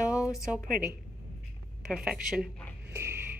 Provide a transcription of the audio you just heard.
So, so pretty. Perfection.